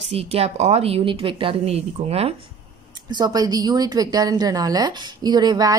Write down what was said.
C cap or unit வெக்டார்னு எழுதிக்கோங்க. So அப்போ இது யூனிட் வெக்டார்ன்றனால இதோடைய வேல்யூ.